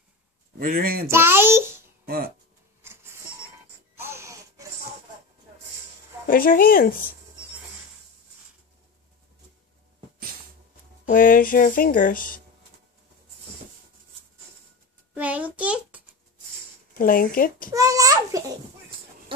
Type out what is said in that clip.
Where's your hands at? Daddy. What? Where's your hands? Where's your fingers? Blanket. Blanket. What happened?